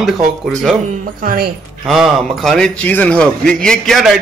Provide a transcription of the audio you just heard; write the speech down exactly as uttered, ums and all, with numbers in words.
दिखाओ कोरी साहब। मखाने। हाँ, मखाने चीज एंड हर्ब। ये ये क्या डाइट?